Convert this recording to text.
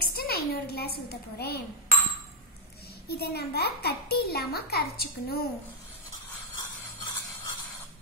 Next நான் இன்னொரு class ஊற்ற போகிறேன். இதை நம்ம கட்டி இல்லாமல் கரைச்சிக்கணும்.